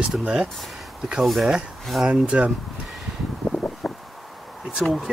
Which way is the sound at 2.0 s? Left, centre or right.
Centre.